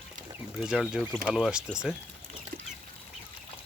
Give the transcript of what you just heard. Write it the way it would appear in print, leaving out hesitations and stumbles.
Result যেহেতু ভালো আসতেছে।